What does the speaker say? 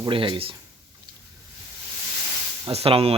হয়ে গেছে। আসসালামু।